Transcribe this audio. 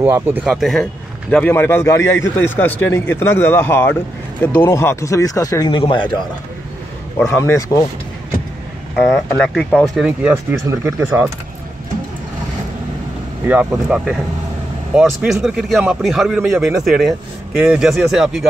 वो आपको दिखाते हैं। जब ये हमारे पास गाड़ी आई थी तो इसका स्टीयरिंग इतना ज़्यादा हार्ड कि दोनों हाथों से भी इसका स्टीयरिंग नहीं घुमाया जा रहा, और हमने इसको electric power steering किया speed sensor kit के साथ। ये आपको दिखाते हैं। और speed sensor kit की हम अपनी हर वीडियो में ये अवेयरनेस दे रहे हैं कि जैसे जैसे आपकी